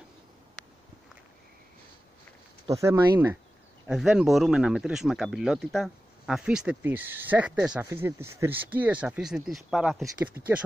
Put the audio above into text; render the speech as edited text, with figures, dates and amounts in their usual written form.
Το θέμα είναι, δεν μπορούμε να μετρήσουμε καμπυλότητα. Αφήστε τις σέχτες, αφήστε τις θρησκείες, αφήστε τις παραθρησκευτικές.